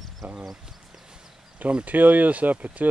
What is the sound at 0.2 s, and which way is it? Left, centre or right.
Speech, right.